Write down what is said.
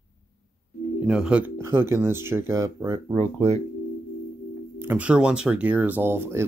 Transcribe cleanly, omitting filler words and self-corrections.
You know, hooking this chick up real quick. I'm sure once her gear is all